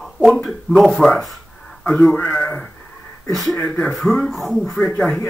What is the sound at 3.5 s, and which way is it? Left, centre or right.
Speech, centre.